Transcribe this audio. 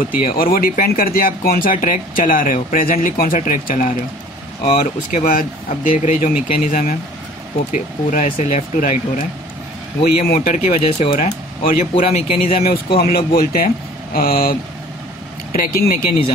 होती है और वो डिपेंड करती है आप कौन सा ट्रैक चला रहे हो, प्रेजेंटली कौन सा ट्रैक चला रहे हो। और उसके बाद अब देख रहे जो मैकेनिज़्म है वो पूरा ऐसे left to right हो रहा है, वो ये मोटर की वजह से हो रहा है। और ये पूरा मैकेनिज़्म है उसको हम लोग बोलते हैं ट्रैकिंग मैकेनिज़्म।